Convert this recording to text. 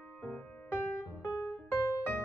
(no speech)